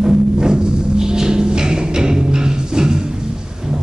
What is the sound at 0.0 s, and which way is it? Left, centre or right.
Music, centre.